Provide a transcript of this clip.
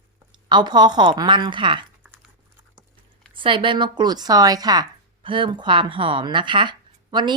เอาพอหอมมันค่ะ ใส่ใบมะกรูดซอยค่ะ เพิ่มความหอมนะคะ วันนี้